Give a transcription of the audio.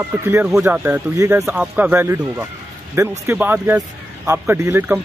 आपका क्लियर हो जाता है तो ये गाइस आपका वैलिड होगा। Then उसके बाद गाइस आपका डीएलएड।